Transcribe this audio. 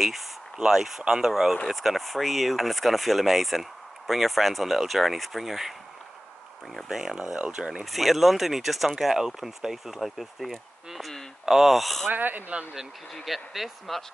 Safe life on the road. It's going to free you and it's going to feel amazing. Bring your friends on little journeys. Bring your bae on a little journey. See, in London, you just don't get open spaces like this, do you? Mm-mm. Oh. Where in London could you get this much